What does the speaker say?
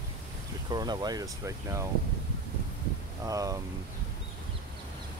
The coronavirus right now.